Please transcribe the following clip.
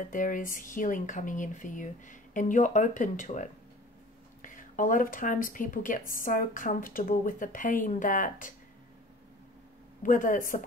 There is healing coming in for you, and you're open to it. A lot of times people get so comfortable with the pain that, whether